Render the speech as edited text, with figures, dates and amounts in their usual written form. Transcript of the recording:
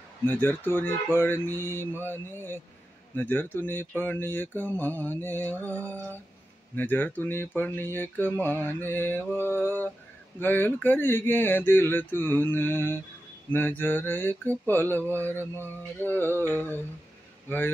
नजर तुनी पडनी मने, नजर तुनी पडनी एक मानेवा, नजर तुनी पडनी एक मानेवा, घायल करी गे दिल तून, नजर एक पलवार मार. घायल.